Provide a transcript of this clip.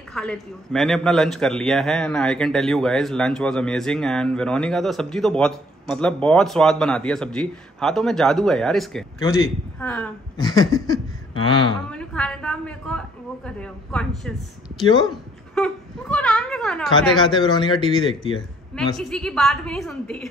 खा लेती हूँ। मैंने अपना लंच कर लिया है and I can tell you guys lunch was amazing. And Veronica तो सब्जी तो बहुत, मतलब बहुत स्वाद बनाती है सब्जी, हाथों में जादू है यार इसके। क्यों जी? हाँ। हाँ। और मैंने खाने था, मेरे को वो कर रहे हो कॉन्शियस। क्यों? उनको आराम से खाना होता है। खाते खाते वेरोनिका टीवी देखती है। मैं किसी की बात भी नहीं सुनती।